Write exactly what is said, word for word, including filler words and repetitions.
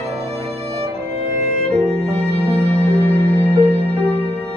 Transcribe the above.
(no speech)